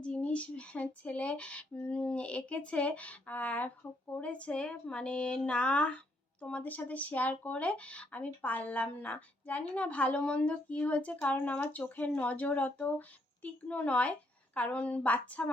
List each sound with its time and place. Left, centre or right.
0.0 s speech: centre